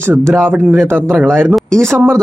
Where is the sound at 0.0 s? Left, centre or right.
Right.